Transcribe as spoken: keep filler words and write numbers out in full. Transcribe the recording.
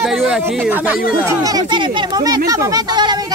Usted ayuda aquí, usted ayuda. Espere, espere, espere, momento, momento, yo le voy.